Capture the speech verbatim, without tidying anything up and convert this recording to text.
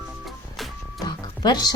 Так, перша.